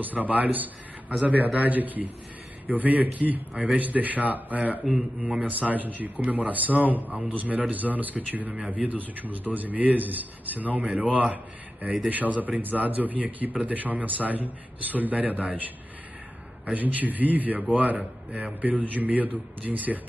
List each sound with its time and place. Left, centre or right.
0.0 s a man's voice: right
9.0 s a man's voice: right
16.7 s a man's voice: right